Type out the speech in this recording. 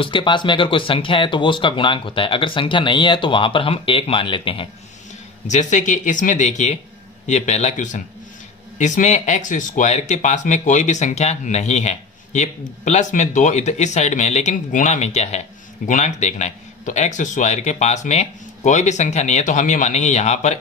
उसके पास में अगर कोई संख्या है तो वो उसका गुणांक होता है, अगर संख्या नहीं है तो वहां पर हम 1 मान लेते हैं। जैसे कि इसमें देखिए, ये पहला क्वेश्चन, इसमें एक्स स्क्वायर के पास में कोई भी संख्या नहीं है, ये प्लस में 2 इधर इस साइड में है, लेकिन गुणा में क्या है, गुणांक देखना है। तो एक्स स्क्वायर के पास में कोई भी संख्या नहीं है तो हम ये मानेंगे यहाँ पर।